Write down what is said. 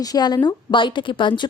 విషయాలను బయటకి పంచు.